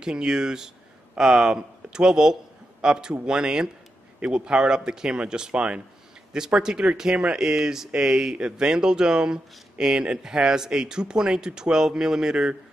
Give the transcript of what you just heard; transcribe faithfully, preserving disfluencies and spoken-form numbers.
Can use um, twelve volt up to one amp. It will power up the camera just fine. This particular camera is a, a Vandal Dome, and it has a two point eight to twelve millimeter.